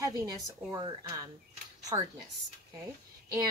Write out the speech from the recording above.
Heaviness or hardness, okay?